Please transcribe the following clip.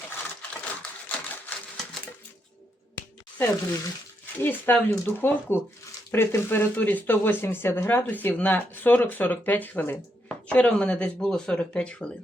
Все, друзі. І ставлю в духовку при температурі 180 градусів на 40-45 хвилин. Вчора в мене десь було 45 хвилин.